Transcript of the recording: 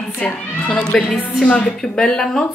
Sì, sono bellissima, che più bella non.